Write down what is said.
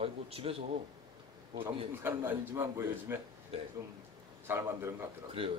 아니 뭐 집에서 뭐 전문가는 아니지만 뭐 요즘에 좀 잘 만드는 것 같더라고요. 그래요.